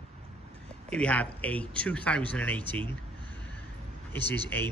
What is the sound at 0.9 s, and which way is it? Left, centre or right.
Speech, centre.